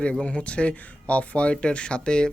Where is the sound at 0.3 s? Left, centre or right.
Left.